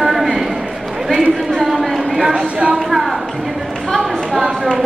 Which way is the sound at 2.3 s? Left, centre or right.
Right.